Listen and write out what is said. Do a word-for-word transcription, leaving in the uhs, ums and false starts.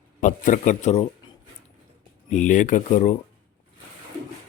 ಪತ್ರಕರ್ತರು, ಲೇಖಕರು.